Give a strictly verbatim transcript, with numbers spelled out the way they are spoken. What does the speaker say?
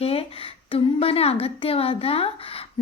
ತುಂಬಾ ಅಗತ್ಯವಾದ.